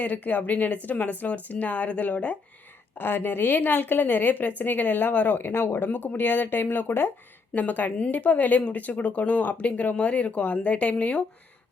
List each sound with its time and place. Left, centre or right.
0.0 s a woman's voice: left
3.0 s a woman's voice: left
7.5 s a woman's voice: left